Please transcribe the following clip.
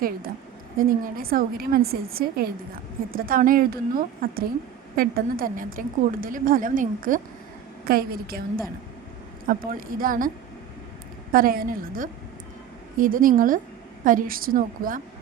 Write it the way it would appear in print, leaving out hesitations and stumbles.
എഴുതാം. ഇത് നിങ്ങളുടെ സൗകര്യമനുസരിച്ച് എഴുതുക. എത്ര തവണ എഴുതുന്നു അത്രയും പെട്ടെന്ന് തന്നെ അത്രയും കൂടുതൽ ഫലം നിങ്ങൾക്ക് കൈവരിക്കാവുന്നതാണ്. അപ്പോൾ ഇതാണ് പറയാനുള്ളത്. ഇത് നിങ്ങൾ പരീക്ഷിച്ച് നോക്കുക.